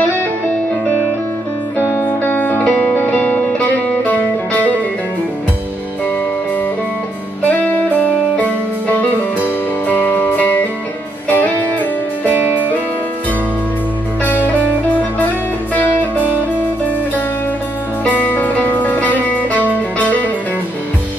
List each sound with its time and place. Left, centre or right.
1.8 s music: left
7.4 s music: centre
12.3 s music: right
14.2 s music: left
18.0 s music: left